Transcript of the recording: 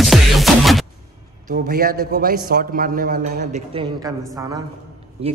तो भैया देखो भाई शॉट मारने वाले हैं, देखते हैं इनका निशाना। ये।